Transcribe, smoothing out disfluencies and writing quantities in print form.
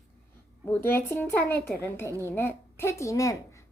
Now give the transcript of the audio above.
모두의 칭찬을 들은 테디는.